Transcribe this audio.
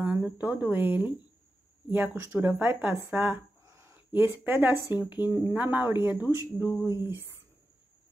Todo ele, e a costura vai passar, e esse pedacinho que na maioria dos